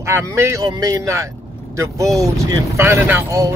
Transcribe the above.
I may or may not divulge in finding out all